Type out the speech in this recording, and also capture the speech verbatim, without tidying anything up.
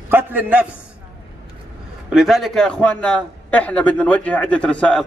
قتل النفس. ولذلك يا اخواننا إحنا بدنا نوجه عدة رسائل.